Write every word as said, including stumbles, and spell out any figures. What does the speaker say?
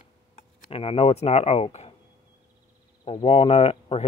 And I know it's not oak or walnut or